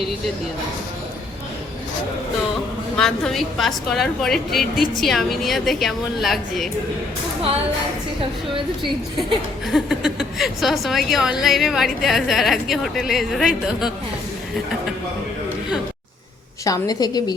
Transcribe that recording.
এডিটে দিয়ে দেবো। তো মাধ্যমিক পাস করার পরে ট্রিট দিচ্ছি আমিনিয়াতে, কেমন লাগছে? খুব ভালো লাগছে, সবসময় তো ট্রিট। সবসময় কি অনলাইনে বাড়িতে আসে, আর আজকে হোটেলে এসে, তাই তো? সামনে থেকে।